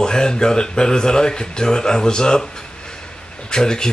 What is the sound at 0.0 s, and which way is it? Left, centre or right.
Speech, centre.